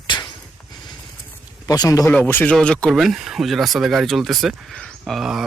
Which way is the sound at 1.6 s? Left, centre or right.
Left.